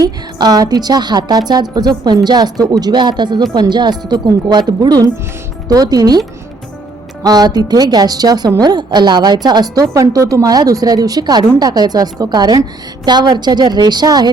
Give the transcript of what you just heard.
तिच्या हाताचा जो पंजा असतो, उजव्या हाताचा जो पंजा असतो, तो कुंकवात बुडून तो तिने तिथे गॅसच्या समोर लावायचा असतो. पण तो तुम्हाला दुसऱ्या दिवशी काढून टाकायचा असतो, कारण त्यावरच्या ज्या रेषा आहेत.